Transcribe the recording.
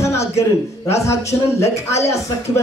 ተናገርን፣ ራሳችንን ለቃል አስረክበን።